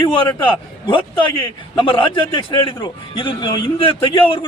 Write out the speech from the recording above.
ಈ ಹೋರಾಟ ಬೃಹತ್ತಾಗಿ ನಮ್ಮ ರಾಜ್ಯಾಧ್ಯಕ್ಷರು ಹೇಳಿದರು, ಇದು ಹಿಂದೆ ತೆಗೆಯೋವರೆಗೂ.